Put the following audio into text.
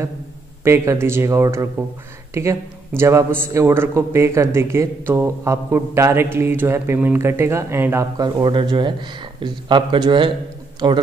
पे कर दीजिएगा ऑर्डर को, ठीक है। जब आप उस ऑर्डर को पे कर देंगे तो आपको डायरेक्टली जो है पेमेंट कटेगा एंड आपका ऑर्डर जो है, आपका जो है ऑर्डर।